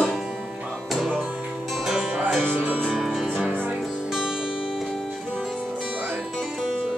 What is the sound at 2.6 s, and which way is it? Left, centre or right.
Music, right.